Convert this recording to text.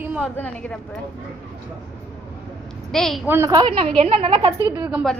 அதிகமாக வருதுன்னு நினைக்கிறேன் இப்போ. டேய், உனக்காக நாங்கள் என்ன நல்லா கற்றுக்கிட்டு இருக்கோம் பாரு.